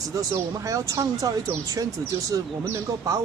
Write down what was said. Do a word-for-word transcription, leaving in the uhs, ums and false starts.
的时候，我们还要创造一种圈子，就是我们能够把。